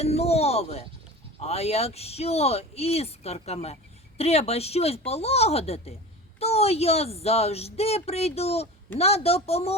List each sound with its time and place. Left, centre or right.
0.0 s speech: left